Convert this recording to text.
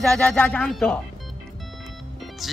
じゃじゃじゃじゃんと。